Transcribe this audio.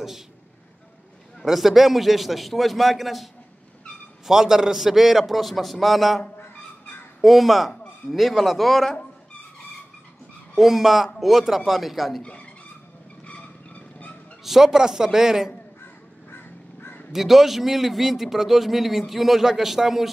Recebemos estas duas máquinas, falta receber a próxima semana uma niveladora, uma outra pá mecânica. Só para saberem, de 2020 para 2021 nós já gastamos